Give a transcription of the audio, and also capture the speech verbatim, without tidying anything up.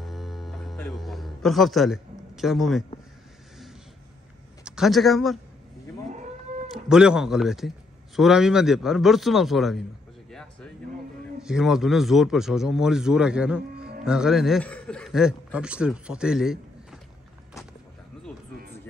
Bir haftalik bo'lib qoldi. Bir haftalik. Kam bo'lmay. Qancha kam bor? Yigirma olti. Bo'laxon qilib ayting. So'ramayman deyapman. Bir so'm ham so'ramayman. Hoji aka, yaxshi, yigirma olti million. Yigirma olti million zo'r pul, Shohjon, molingiz zo'r ekan. Mana qarang, e, e, yopishtirib sotaylik. Sotamiz o'ttiz o'ttizga.